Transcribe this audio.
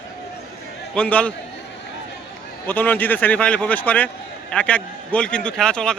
কোন দল প্রথম রাউন্ড জিতে সেমিফাইনালে প্রবেশ করে। 1-1 গোল কিন্তু খেলা চলা।